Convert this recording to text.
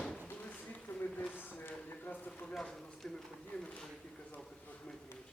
Були свідками десь, якраз це пов'язано з тими подіями, про які казав Петро Дмитрович.